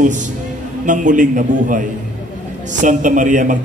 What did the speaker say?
Nang muling nabuhay. Santa Maria.